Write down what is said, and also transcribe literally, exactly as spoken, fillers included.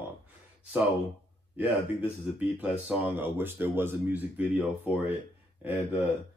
So yeah, I think this is a B plus song. I wish there was a music video for it. And uh,